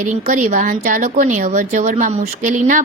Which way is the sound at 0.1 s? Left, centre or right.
Right.